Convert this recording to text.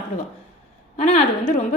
சாப்பிடுவாள். ஆனால் அது வந்து ரொம்ப.